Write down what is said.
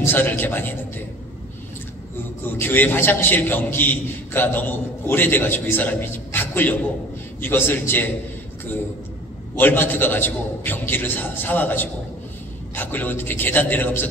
봉사를 이렇게 많이 했는데 그 교회 화장실 변기가 너무 오래돼가지고 이 사람이 바꾸려고 이것을 이제 그 월마트 가가지고 변기를 사와가지고 바꾸려고 이렇게 계단 내려가면서.